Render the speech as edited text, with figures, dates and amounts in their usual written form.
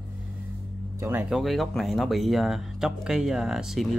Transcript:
Chỗ này có cái góc này nó bị chóc cái xi.